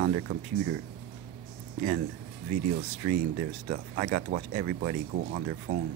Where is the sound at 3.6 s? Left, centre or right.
Right.